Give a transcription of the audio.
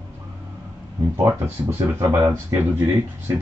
Não importa se você vai trabalhar de esquerdo ou direito, sempre.